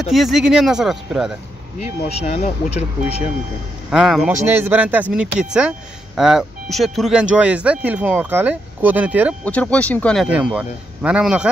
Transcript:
Tezligini ham nazorat qilib turadi. И mashinani o'chirib qo'yishi ham mumkin. Ha, mashinangizni birontasi minib ketsa, o'sha turgan joyingizda telefon orqali kodini terib o'chirib qo'yish imkoniyati ham bor. Mana bunaqa.